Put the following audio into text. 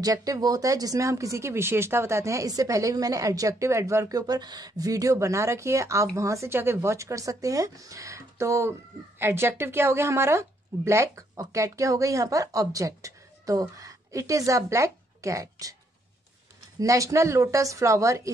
Adjective वो होता है जिसमें हम किसी की विशेषता बताते हैं। इससे पहले भी मैंने एडजेक्टिव एडवर्ब के ऊपर वीडियो बना रखी है, आप वहां से जाके वॉच कर सकते हैं। तो एडजेक्टिव क्या हो गया हमारा? ब्लैक, और कैट क्या हो गई यहाँ पर? ऑब्जेक्ट। तो it is a black cat. National lotus flower.